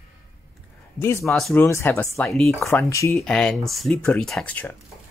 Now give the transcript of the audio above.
These mushrooms have a slightly crunchy and slippery texture.